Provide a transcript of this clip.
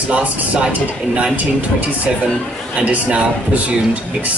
Last sighted in 1927 and is now presumed extinct.